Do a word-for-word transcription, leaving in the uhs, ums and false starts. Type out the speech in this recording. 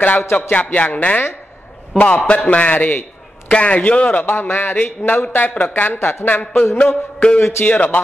ក្រៅចុកចាប់យ៉ាងណា? បពិតមហារាជ ការយល់របស់មហារាជនៅតែប្រកាន់ថាថ្នាំពឹសនោះគឺជារបស់